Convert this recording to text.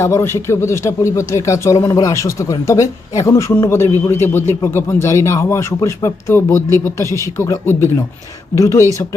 আবারও শিক্ষা উপদেষ্টা পরিপত্রের কাজ চলমান বলে আশ্বস্ত করেন। তবে এখনও শূন্য পদের বিপরীতে বদলির প্রজ্ঞাপন জারি না হওয়া সুপারিশপ্রাপ্ত বদলি প্রত্যাশী শিক্ষকরা উদ্বিগ্ন। দ্রুত এই সফটওয়্যার।